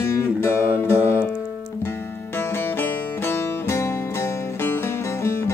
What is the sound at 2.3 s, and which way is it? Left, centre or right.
Music, left.